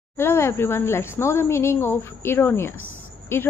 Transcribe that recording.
Hello everyone, let's know the meaning of erroneous.